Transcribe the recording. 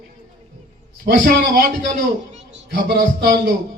శ్మశాన వాటికలు, ఖబరస్థాన్లు.